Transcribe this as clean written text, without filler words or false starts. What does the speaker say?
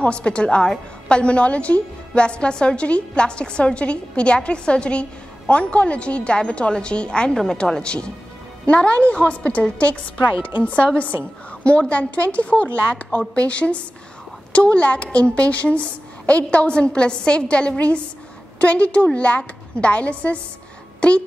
Hospital are pulmonology, vascular surgery, plastic surgery, pediatric surgery, oncology, diabetology and rheumatology. Narayani Hospital takes pride in servicing more than 24 lakh outpatients, 2 lakh inpatients, 8,000 plus safe deliveries, 22 lakh dialysis, 3